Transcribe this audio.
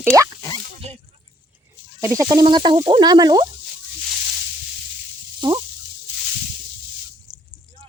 Tiya. Kay bisag kani mga tahop oh, naaman oh. Oh.